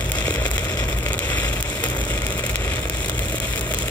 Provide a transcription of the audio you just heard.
(no speech)